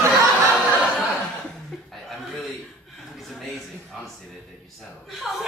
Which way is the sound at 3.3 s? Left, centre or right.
Centre.